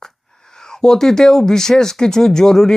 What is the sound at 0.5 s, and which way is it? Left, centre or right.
A man's voice, centre.